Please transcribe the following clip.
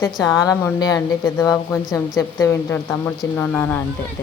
చాలా మొండి అండి. పెద్దబాబు కొంచెం చెప్తే వింటాడు, తమ్ముడు చిన్నోడు నాన్న అంటే.